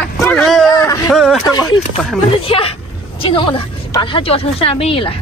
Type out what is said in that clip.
我的天，激动的把它叫成扇贝了。